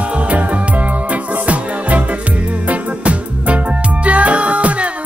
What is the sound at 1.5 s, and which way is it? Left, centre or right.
Music, right.